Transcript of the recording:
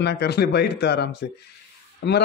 ना कर ले, बैठ तो आराम से।